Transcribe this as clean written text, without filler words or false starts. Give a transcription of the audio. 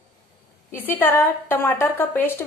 इसी तरह टमाटर का पेस्ट।